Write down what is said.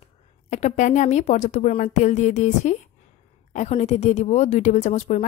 একটা প্যানে আমি পর্যাপ্ত পরিমাণ তেল দিয়ে দিয়েছি। এখন এতে দিয়ে দিব 2 টেবিল চামচ পরিমাণ।